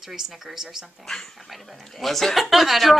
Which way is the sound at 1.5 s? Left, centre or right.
Centre.